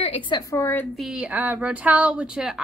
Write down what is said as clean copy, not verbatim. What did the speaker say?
Except for the Rotel, which